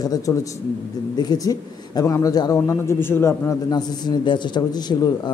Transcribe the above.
দেখাতে দেখেছি এবং আমরা যে আরও অন্যান্য যে বিষয়গুলো আপনাদের নার্সারি শ্রেণী দেওয়ার চেষ্টা করছি সেগুলো।